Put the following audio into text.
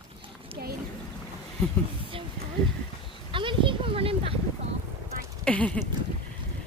Again. This is so fun. I'm going to keep on running back and forth. Bye.